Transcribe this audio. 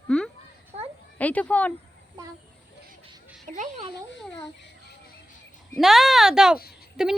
হুম, এই তো ফোন। না দাও তুমি।